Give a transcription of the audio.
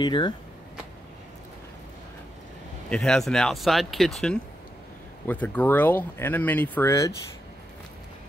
Heater. It has an outside kitchen with a grill and a mini fridge.